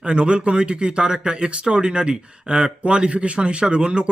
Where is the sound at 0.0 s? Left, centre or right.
Right.